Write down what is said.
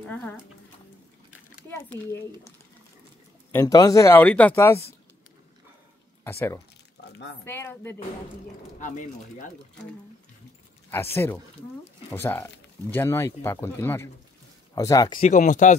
Ajá. Y así he ido. Entonces, ahorita estás a cero. Cero desde ya día. A menos y algo. Ajá. A cero. O sea, ya no hay para continuar. O sea, así como estás.